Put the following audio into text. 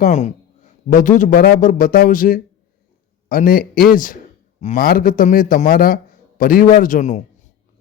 બધું જ બરાબર બતાવશે અને એ જ માર્ગ તમે તમારા પરિવારજનો.